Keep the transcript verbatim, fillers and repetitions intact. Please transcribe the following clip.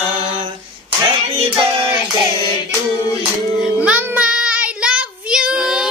Happy birthday to you. Mama, I love you.